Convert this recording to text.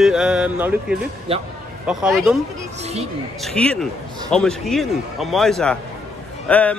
Naar Lucky Luke. Ja. Wat gaan we doen? Schieten. Schieten. Gaan we schieten? Amai zeg.